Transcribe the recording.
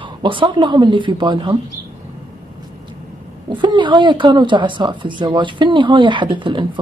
وصار لهم اللي في بالهم، وفي النهاية كانوا تعساء في الزواج، في النهاية حدث الانفصال.